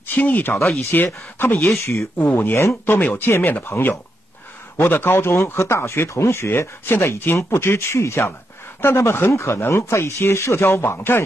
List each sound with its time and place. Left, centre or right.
0.0 s speech: left
1.8 s speech: left
2.1 s speech: left